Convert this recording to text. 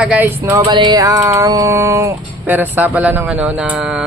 Guys, no, bali ang persa pala ng ano na.